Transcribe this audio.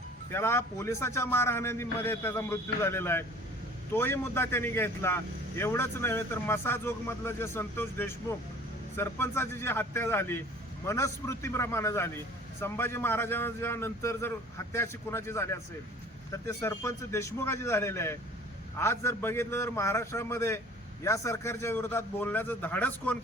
त्याला पोलिसाच्या मारहाणीमध्ये त्याचा मृत्यू झालेला आहे, तोही मुद्दा त्यांनी घेतला. एवढंच नव्हे तर मसाजोगमधलं जे संतोष देशमुख सरपंचाची जी हत्या झाली, मनस्मृतीप्रमाणे झाली. संभाजी महाराजांच्या नंतर जर हत्या अशी कुणाची झाली असेल तर ते सरपंच देशमुखाची झालेले आहे. आज जर बघितलं तर महाराष्ट्रामध्ये या सरकारच्या विरोधात बोलण्याचं धाडस कोण?